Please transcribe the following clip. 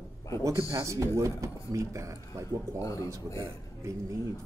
But what capacity would meet that? Like, what qualities would that be need?